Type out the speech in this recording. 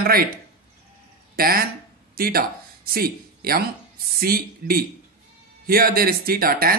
Write tan theta. See, MCD. Here there is theta. Tan